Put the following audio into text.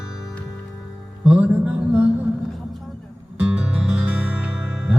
어느 날만.